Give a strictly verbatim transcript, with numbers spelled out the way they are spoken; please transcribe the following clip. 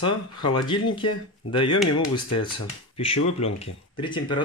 В холодильнике даем ему выстояться в пищевой пленке. При температуре